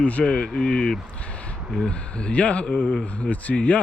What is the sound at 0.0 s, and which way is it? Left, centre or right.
Speech, left.